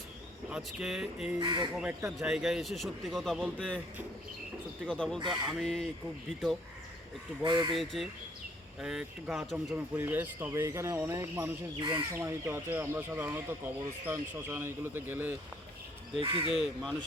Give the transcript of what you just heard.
আজকে এই রকম একটা জায়গায় এসে সত্যি কথা বলতে আমি খুব ভীত, একটু ভয়ও পেয়েছি, একটু গা চমচমে পরিবেশ। তবে এখানে অনেক মানুষের জীবন সমাহিত আছে। আমরা সাধারণত কবরস্থান, শ্মশান এগুলোতে গেলে দেখি যে মানুষ।